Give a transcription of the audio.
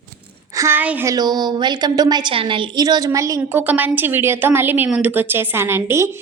Hi, hello, welcome to my channel. ఈరోజు మళ్ళీ ఇంకొక మంచి వీడియోతో మళ్ళీ మీ ముందుకు వచ్చేసానండి.